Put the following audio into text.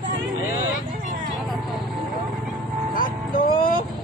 Ayo. Satu.